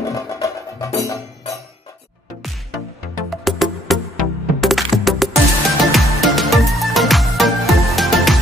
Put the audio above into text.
(no speech)